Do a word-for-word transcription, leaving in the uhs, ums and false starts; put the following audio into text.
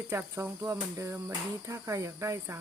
จับสองตัวเหมือนเดิม วันนี้ถ้าใครอยากได้สาม